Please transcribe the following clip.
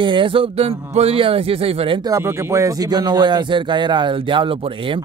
Eso podría decirse diferente, ¿va? Porque puede decir yo no voy a hacer caer al diablo, por ejemplo.